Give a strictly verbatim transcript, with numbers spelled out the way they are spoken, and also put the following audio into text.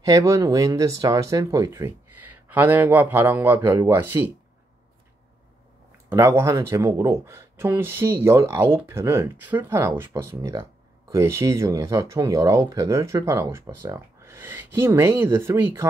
Heaven, Wind, Stars and Poetry. 하늘과 바람과 별과 시 라고 하는 제목으로 총 시 열아홉 편을 출판하고 싶었습니다. 그의 시 중에서 총 열아홉 편을 출판하고 싶었어요. He made three.